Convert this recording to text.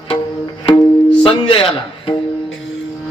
संजयाला.